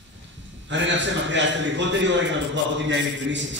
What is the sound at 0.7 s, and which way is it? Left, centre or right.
A man's voice, right.